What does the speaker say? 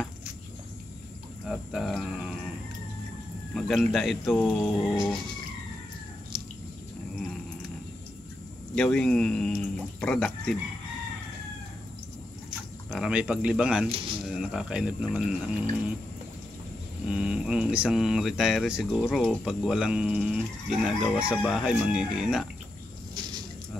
At maganda ito gawing productive para may paglibangan. Nakakainip naman ang isang retiree siguro pag walang ginagawa sa bahay, manghihina.